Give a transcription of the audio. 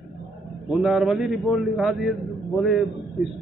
वो normally report लिखा दिए, बोले। इस।